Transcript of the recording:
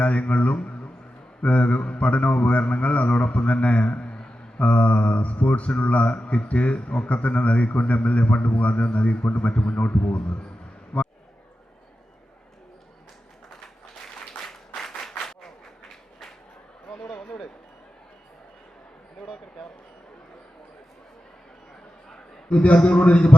വിദ്യാലയങ്ങളിലും പഠനോപകരണങ്ങൾ, അതോടൊപ്പം തന്നെ സ്പോർട്സിനുള്ള കിറ്റ് ഒക്കെ തന്നെ നൽകിക്കൊണ്ട് MLA fund മുഖാന്തരം നൽകിക്കൊണ്ട് മറ്റു മുന്നോട്ട് പോകുന്നത്. വിദ്യാർത്ഥികളോട് എനിക്ക്.